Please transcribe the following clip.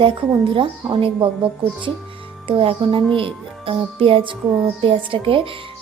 দেখো বন্ধুরা, অনেক বকবক করছি। তো এখন আমি পেঁয়াজটাকে